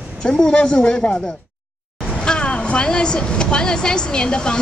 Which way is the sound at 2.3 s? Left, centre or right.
Left.